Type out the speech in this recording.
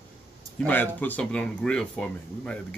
You might have to put something on the grill for me. We might have to